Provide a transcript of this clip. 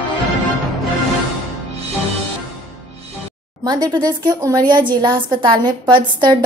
मध्य प्रदेश के उमरिया जिला अस्पताल में पदस्थ।